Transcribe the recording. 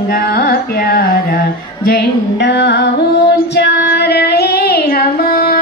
प्यारा झंडा ऊंचा रहे हमारा.